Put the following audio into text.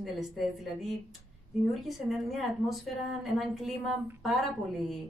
Συντελεστές, δηλαδή δημιούργησε μια ατμόσφαιρα, έναν κλίμα πάρα πολύ.